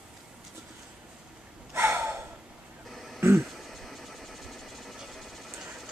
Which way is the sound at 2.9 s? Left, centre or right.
Centre.